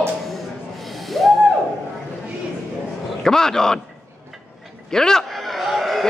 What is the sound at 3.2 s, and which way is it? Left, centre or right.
Speech, centre.